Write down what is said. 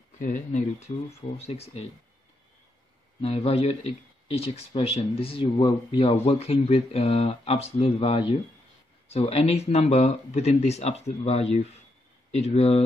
Okay, negative 2, 4, 6, 8. Now evaluate each expression. This is your work. We are working with absolute value. So any number within this absolute value, it will